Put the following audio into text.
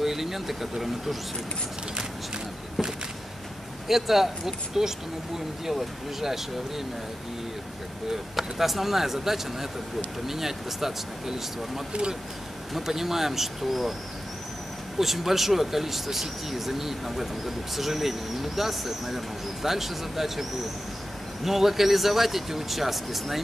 Элементы, которые мы тоже сегодня, так сказать, начинаем применять. Это вот то, что мы будем делать в ближайшее время, и как бы это основная задача на этот год — поменять достаточное количество арматуры. Мы понимаем, что очень большое количество сети заменить нам в этом году, к сожалению, не удастся. Это, наверное, уже дальше задача будет. Но локализовать эти участки с